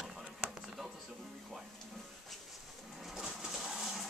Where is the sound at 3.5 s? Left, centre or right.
Centre.